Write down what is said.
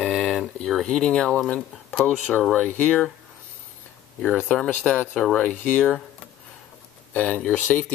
And your heating element posts are right here. Your thermostats are right here. And your safety